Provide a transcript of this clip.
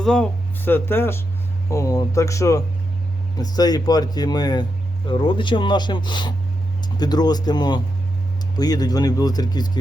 Все теж. О, так що з цієї партії ми родичам нашим підростимо. Поїдуть вони в Білоцерківський.